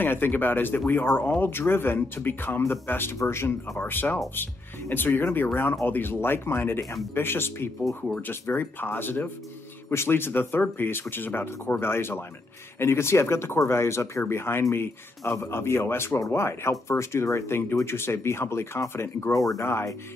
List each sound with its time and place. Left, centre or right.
0.0 s speech: left